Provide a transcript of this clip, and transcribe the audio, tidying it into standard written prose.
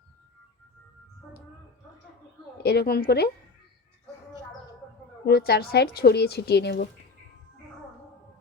এরকম করে পুরো চার সাইড ছড়িয়ে ছিটিয়ে নেব।